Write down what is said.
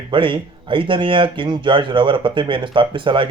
ಬಳಿ ಐದನೆಯ king George ರವರ ಪ್ರತಿಮೆಯನ್ನು ಸ್ಥಾಪಿಸಲಾಗಿದೆ.